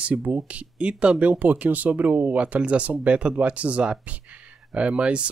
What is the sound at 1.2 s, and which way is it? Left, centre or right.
Speech, right.